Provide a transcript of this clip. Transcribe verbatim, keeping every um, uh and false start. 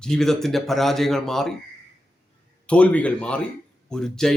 ജീവിതത്തിന്റെ പരാജയങ്ങൾ മാറി, തോൽവികൾ മാറി, ഒരു ജയ.